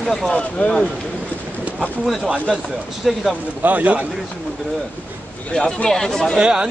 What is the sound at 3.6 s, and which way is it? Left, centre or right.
Speech, right.